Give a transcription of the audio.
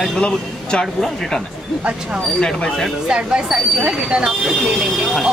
मतलब चार्ट पूरा रिटर्न है। अच्छा, Set by set, side by side जो है रिटर्न आप लोग ले लेंगे।